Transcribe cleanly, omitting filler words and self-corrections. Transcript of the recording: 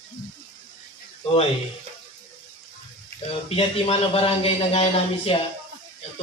Uway. Pia timan a barangay na ngaya nami sia, entu